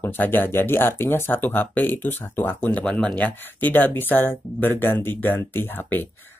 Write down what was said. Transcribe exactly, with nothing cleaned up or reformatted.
Akun saja. Jadi artinya satu H P itu satu akun teman-teman ya, tidak bisa berganti-ganti H P.